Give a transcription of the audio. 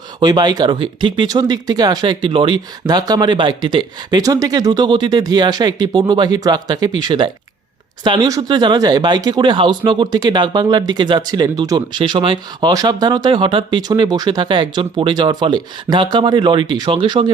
ওই বাইক আরোহী। ঠিক পেছন দিক থেকে আসা একটি লরি ধাক্কা মারে বাইকটিতে। পেছন থেকে দ্রুত গতিতে ধেয়ে আসা একটি পণ্যবাহী ট্রাক তাকে পিষে দেয়। স্থানীয় সূত্রে জানা যায়, বাইকে করে হাউসনগর থেকে ডাকবাংলার দিকে যাচ্ছিলেন দুজন। সে সময় অসাবধানতায় হঠাৎ পেছনে বসে থাকা একজন পড়ে যাওয়ার ফলে ধাক্কা মারে লরিটি। সঙ্গে সঙ্গে।